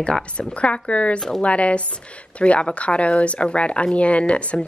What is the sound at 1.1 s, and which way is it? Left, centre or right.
Speech, centre.